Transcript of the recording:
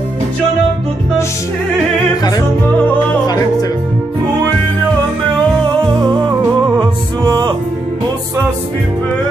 Džanav tut našti. Harem, harem сега. Tu injan me asva, o sastipe.